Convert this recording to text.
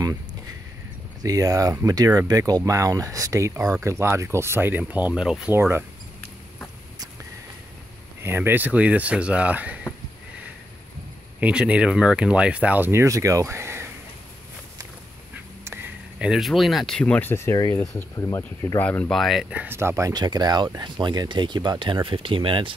The Madeira Bickle Mound State Archaeological Site in Palmetto, Florida. And basically this is ancient Native American life 1,000 years ago. And there's really not too much this area. This is pretty much, if you're driving by it, stop by and check it out. It's only going to take you about 10 or 15 minutes.